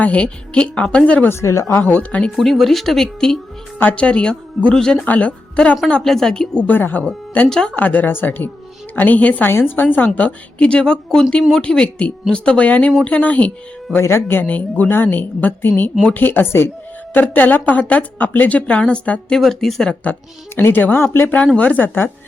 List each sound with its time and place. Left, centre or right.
0.0 s speech: left
1.3 s speech: left
1.8 s speech: left
2.3 s a woman's voice: centre; by 5.7 s left
6.0 s speech: centre
6.7 s a woman's voice: left
9.5 s a woman's voice: left
10.2 s speech: left
14.0 s a woman's voice: left
14.4 s a woman's voice: left
19.4 s speech: centre
20.6 s a woman's voice: left
21.3 s speech: left